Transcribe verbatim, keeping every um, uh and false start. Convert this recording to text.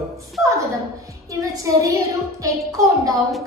സ്വാഗതം. ഇന്ന് ചെറിയൊരു എക്കോ ഉണ്ടാവും.